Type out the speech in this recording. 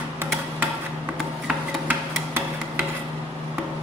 (no speech)